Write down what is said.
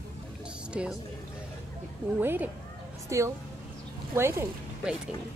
Still waiting. Still waiting. Waiting.